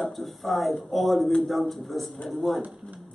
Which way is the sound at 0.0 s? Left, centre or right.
Centre.